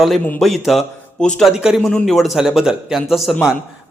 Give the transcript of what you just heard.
मुंबई इथं पोस्ट अधिकारी म्हणून निवड झाल्याबद्दल त्यांचा सन्मान.